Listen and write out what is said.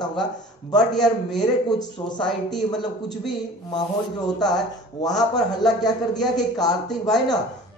But यार मेरे कुछ सोसाइटी मतलब कुछ भी माहौल जो होता है वहां पर हल्ला क्या कर दिया कि कार्तिक भाई ना।